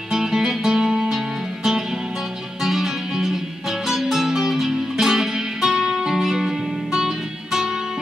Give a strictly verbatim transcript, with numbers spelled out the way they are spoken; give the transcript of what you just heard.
(no speech)